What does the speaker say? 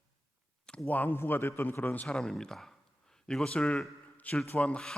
왕후가 됐던 그런 사람입니다. 이것을 질투한